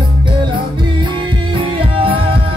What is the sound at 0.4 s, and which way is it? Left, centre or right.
Music, centre.